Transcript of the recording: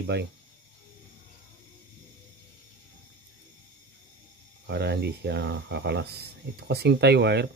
Para hindi siya kakalas. Ito kasing tie wire,